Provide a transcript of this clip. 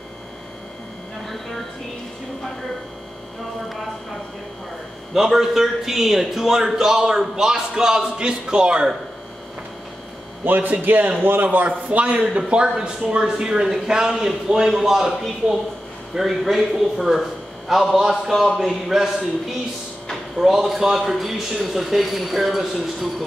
Number 13, $200 Boscov's gift card. Number 13, a $200 Boscov's gift card. Once again, one of our finer department stores here in the county, employing a lot of people. Very grateful for Al Boscov, may he rest in peace, for all the contributions of taking care of us in Schuylkill.